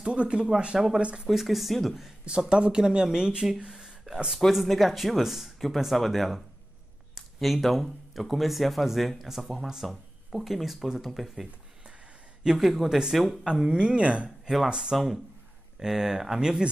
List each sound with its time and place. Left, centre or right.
0.0 s speech: right
1.3 s speech: centre
2.2 s speech: right; by 11.2 s centre
12.4 s speech: centre
13.5 s speech: centre
14.7 s speech: centre